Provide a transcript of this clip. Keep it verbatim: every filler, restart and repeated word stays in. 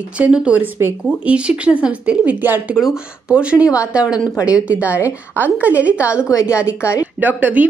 ಇಚ್ಛೆಯನ್ನು ತೋರಿಸಬೇಕು. ಈ ಶಿಕ್ಷಣ ಸಂಸ್ಥೆಯಲ್ಲಿ ವಿದ್ಯಾರ್ಥಿಗಳು ಪೋಷಣೀಯ ವಾತಾವರಣವನ್ನು ಪಡೆಯುತ್ತಿದ್ದಾರೆ. ಅಂಕಲಿಯಲ್ಲಿ ತಾಲೂಕು ವೈದ್ಯಾಧಿಕಾರಿ ಡಾಕ್ಟರ್ ವಿ.